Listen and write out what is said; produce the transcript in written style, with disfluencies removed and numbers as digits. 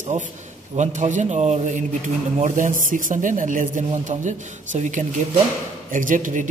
Of 1000 or in between more than 600 and less than 1000, so we can get the exact reading.